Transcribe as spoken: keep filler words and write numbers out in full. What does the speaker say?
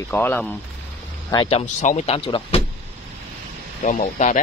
Có là hai trăm sáu mươi tám triệu đồng cho mẫu Starex.